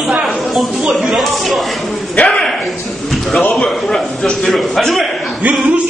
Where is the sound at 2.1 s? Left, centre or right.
Left.